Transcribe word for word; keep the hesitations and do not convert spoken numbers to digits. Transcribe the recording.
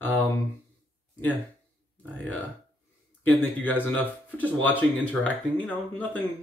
Um, yeah, I uh, can't thank you guys enough for just watching, interacting. You know, nothing.